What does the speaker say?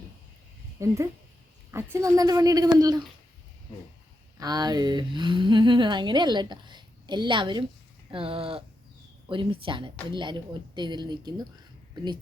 എന്ത് അച്ഛൻ നന്നായിട്ട് പണിയെടുക്കുന്നുണ്ടല്ലോ. ആ, അങ്ങനെയല്ല കേട്ടോ, എല്ലാവരും ഒരുമിച്ചാണ്, എല്ലാവരും ഒറ്റ ഇതിൽ നിൽക്കുന്നു. പിന്നെ.